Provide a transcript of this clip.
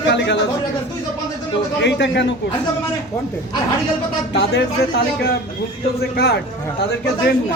গালিগালাজ। তো এইটা কেন করছে? তাদের যে তালিকাভুক্ত যে কার্ড তাদেরকে দেন না।